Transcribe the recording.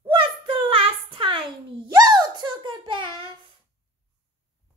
Was the last time you took a bath?